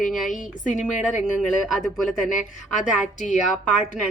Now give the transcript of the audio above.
കഴിഞ്ഞാൽ ഈ സിനിമയുടെ രംഗങ്ങൾ, അതുപോലെ തന്നെ അത് ആക്ട് ചെയ്യുക, പാട്ടിന്.